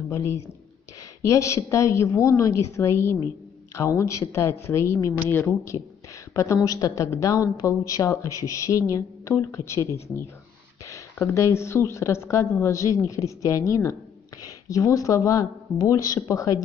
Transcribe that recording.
Болезнь. Я считаю его ноги своими, а он считает своими мои руки, потому что тогда он получал ощущения только через них. Когда Иисус рассказывал о жизни христианина, его слова больше походили